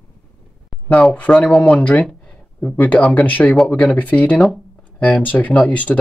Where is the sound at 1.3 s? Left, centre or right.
Left.